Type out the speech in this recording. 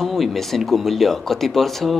यो मेसिनको मूल्य कति पर्छ?